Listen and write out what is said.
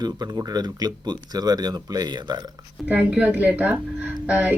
ഒരു പെൺകുട്ടിയുടെ ഒരു ക്ലിപ്പ് ചെറുതായിട്ട് ഞാൻ പ്ലേ ചെയ്യാൻ താഴെ. Thank you അഖിലേട്ട.